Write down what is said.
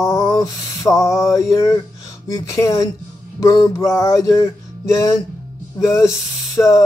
Fire, we can burn brighter than the sun.